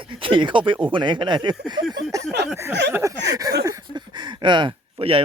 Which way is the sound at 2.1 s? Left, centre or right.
Right.